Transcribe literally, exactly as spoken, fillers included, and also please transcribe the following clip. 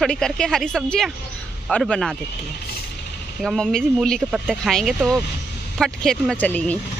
थोड़ी करके हरी सब्जियां और बना देती है। मम्मी जी मूली के पत्ते खाएंगे तो फट खेत में चली गई।